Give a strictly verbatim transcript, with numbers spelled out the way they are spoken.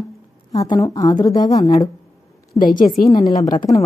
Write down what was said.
అతను ఆదురుదాగా అన్నాడు. దయచేసి నన్నిలా బ్రతకనివ్వండి.